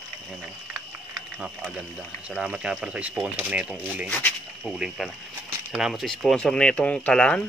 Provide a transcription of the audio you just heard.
Ayan o. Napakaganda. Salamat nga pala sa sponsor nitong uling. Uling pala. Salamat sa sponsor nitong kalan.